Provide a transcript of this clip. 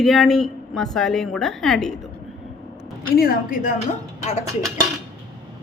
ബിരിയാണി മസാലയും കൂടെ ആഡ് ചെയ്തു. ഇനി നമുക്കിതൊന്ന് അടച്ചു വയ്ക്കാം.